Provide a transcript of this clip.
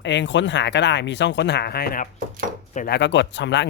เองค้นหาก็ได้มีช่องค้นหาให้นะครับ เสร็จแล้วก็กดชำระ